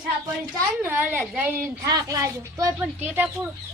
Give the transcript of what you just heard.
પડી ચાલ ને, અલ્યા જઈને થાક લાગ્યો તોય પણ ટેટા પૂર.